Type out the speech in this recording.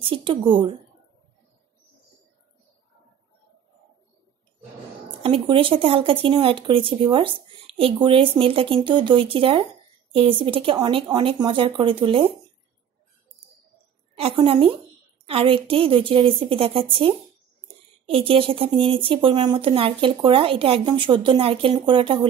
একটু গুড়। আমি গুড়ের সাথে হালকা চিনিও অ্যাড করেছি ভিউয়ার্স। এই গুড়ের স্মেলটা কিন্তু দই চিড়ার এই রেসিপিটাকে অনেক অনেক মজার করে তোলে। এখন আমি আরও একটি দই চিড়া রেসিপি দেখাচ্ছি। এই চিড়ার সাথে আমি নিয়ে নিচ্ছি পরিমাণ মতো নারকেল কোড়া। এটা একদম সদ্য নারকেল কোড়াটা হলে।